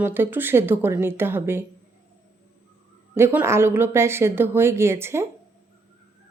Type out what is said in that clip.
মতো একটু সেদ্ধ করে নিতে হবে। দেখুন, আলুগুলো প্রায় সেদ্ধ হয়ে গিয়েছে।